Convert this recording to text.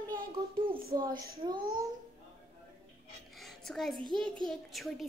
May I go to washroom? So guys, ये थी एक छोटी।